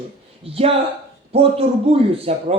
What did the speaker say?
Я потурбуюся про